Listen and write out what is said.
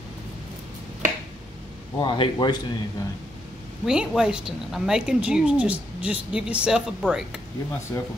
Boy, I hate wasting anything. We ain't wasting it. I'm making juice. Just give yourself a break. Give myself a